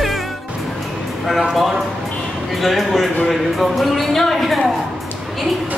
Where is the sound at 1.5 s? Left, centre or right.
Centre.